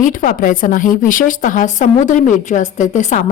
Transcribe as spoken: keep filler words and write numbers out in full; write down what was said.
मीठ वापरायचं नाही. विशेषतः समुद्री मीठ जे असते ते सामान्य.